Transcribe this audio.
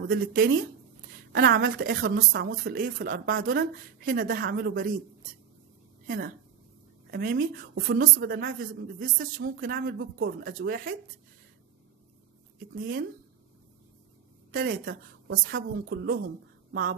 الموديل التاني. أنا عملت آخر نص عمود في الايه، في الأربعة دول. هنا ده هعمله بريد هنا امامي، وفي النص بدل ما اعمل V stitch ممكن اعمل بوب كورن. ادي 1 2 3، واسحبهم كلهم مع.